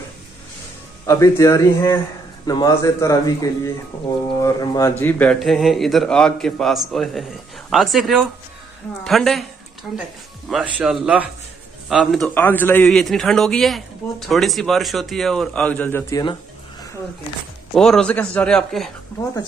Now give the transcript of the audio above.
अभी तैयारी है नमाज तरावी के लिए और माँ जी बैठे हैं इधर आग के पास। ओए आग सेक रहे हो? हाँ। ठंड है? ठंड है माशाअल्लाह। आपने तो आग जलाई हुई है, इतनी ठंड हो गई है, थोड़ी सी बारिश होती है और आग जल जाती है ना। और रोजे कैसे जा रहे हैं आपके? बहुत।